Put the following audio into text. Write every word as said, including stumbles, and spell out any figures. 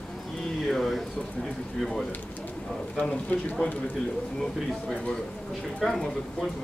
И, собственно, Visa Qiwi Wallet. В данном случае пользователь внутри своего кошелька может пользоваться.